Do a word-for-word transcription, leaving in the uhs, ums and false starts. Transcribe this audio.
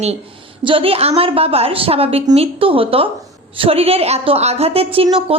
যদি আমার বাবার স্বাভাবিক মৃত্যু হতো, শরীরের এত আঘাতের চিহ্ন।